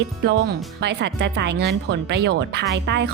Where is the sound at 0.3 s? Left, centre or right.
Right.